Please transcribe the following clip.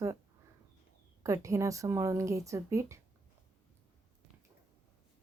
कठीण असं मळून घ्यायचं पीठ.